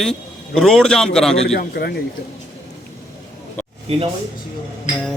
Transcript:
روڈ جام کراں گے جی۔ جام کراں گے جی فیر۔ کی نام ہے جی؟ میں۔